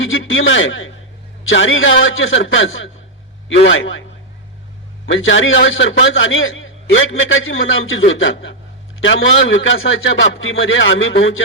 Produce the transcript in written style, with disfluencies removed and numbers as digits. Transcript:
जी team आहे, चारी गावाचे सरपंच युवा आहे, म्हणजे चारी गावाचे सरपंच आणि एकमेकाची मनं आमची जुळतात. त्यामुळं विकासाच्या बाबतीमध्ये आम्ही भाऊंच्या.